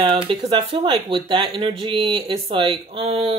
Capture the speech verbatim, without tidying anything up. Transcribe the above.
Because I feel like with that energy, it's like, oh,